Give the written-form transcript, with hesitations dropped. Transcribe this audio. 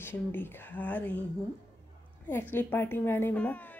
दिखा रही हूँ। एक्चुअली पार्टी में आने में ना।